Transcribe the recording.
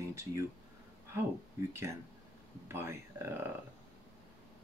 To you how you can buy.